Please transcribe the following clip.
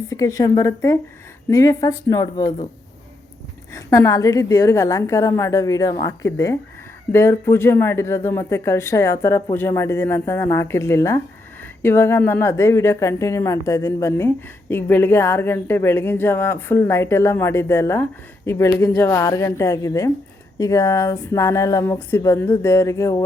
Notification ಬರುತ್ತೆ, ನೀವೇ first ನೋಡ್ಬೋದು. ನಾನು ಆಲ್ರೆಡಿ ದೇವ್ರಿಗೆ ಅಲಂಕಾರ ಮಾಡೋ ವೀಡಿಯೋ ಹಾಕಿದ್ದೆ. ದೇವ್ರ ಪೂಜೆ ಮಾಡಿರೋದು ಮತ್ತು ಕಳಶ ಯಾವ ಥರ ಪೂಜೆ ಮಾಡಿದ್ದೀನಿ ಅಂತ ನಾನು ಹಾಕಿರಲಿಲ್ಲ. ಇವಾಗ ನಾನು ಅದೇ ವಿಡಿಯೋ ಕಂಟಿನ್ಯೂ ಮಾಡ್ತಾಯಿದ್ದೀನಿ, ಬನ್ನಿ. ಈಗ ಬೆಳಗ್ಗೆ 6 ಗಂಟೆ, ಬೆಳಗಿನ ಜಾವ ಫುಲ್ ನೈಟೆಲ್ಲ ಮಾಡಿದ್ದೆ ಅಲ್ಲ, ಈಗ ಬೆಳಗಿನ ಜಾವ 6 ಗಂಟೆ ಆಗಿದೆ. ಈಗ ಸ್ನಾನ ಎಲ್ಲ ಮುಗಿಸಿ ಬಂದು ದೇವರಿಗೆ ಹೂವು.